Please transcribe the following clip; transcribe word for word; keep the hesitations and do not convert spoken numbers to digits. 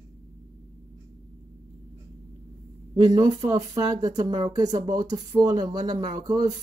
We know for a fact that America is about to fall, and when America is